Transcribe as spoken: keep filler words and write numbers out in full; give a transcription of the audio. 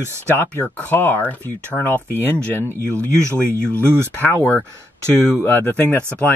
Stop your car, if you turn off the engine, you usually you lose power to uh, the thing that's supplying.